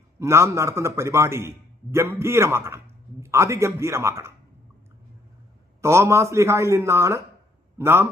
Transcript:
നാം നടത്തുന്ന പരിപാടി ഗംഭീരമാക്കണം, അതിഗംഭീരമാക്കണം. തോമാശ്ലീഹായിൽ നിന്നാണ് നാം